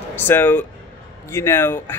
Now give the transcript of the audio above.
So, you know,